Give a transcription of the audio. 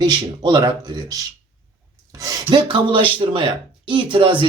Peşin olarak ödenir. Ve kamulaştırmaya itiraz